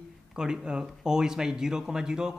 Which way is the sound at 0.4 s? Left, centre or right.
Centre.